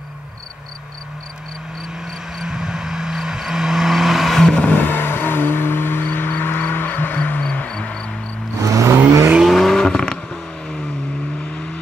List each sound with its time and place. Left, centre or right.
2.3 s vehicle: centre
4.6 s vehicle: left
4.8 s vehicle: left; by 8.0 s centre
8.5 s vehicle: right
9.4 s vehicle: centre